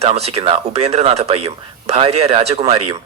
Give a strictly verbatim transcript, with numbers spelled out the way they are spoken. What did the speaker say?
താമസിക്കുന്ന ഉപേന്ദ്രനാഥ പൈയും ഭാര്യ രാജകുമാരിയും.